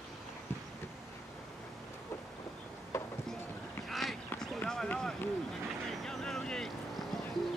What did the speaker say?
Dawaj, dawaj.